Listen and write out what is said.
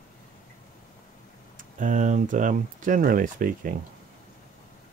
And generally speaking,